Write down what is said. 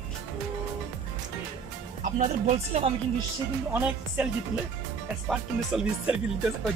আপনাদের বলছিলাম আমি কিন্তু সে কিন্তু অনেক সেলফি তুলে এক্সপার্ট, কিন্তু সেলফি তুলতেছে।